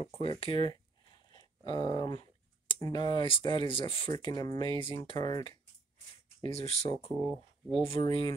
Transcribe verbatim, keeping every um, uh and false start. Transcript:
Quick here. Um, nice. That is a freaking amazing card. These are so cool. Wolverine.